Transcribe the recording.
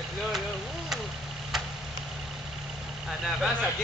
Là, ouh! En avant, ça vient.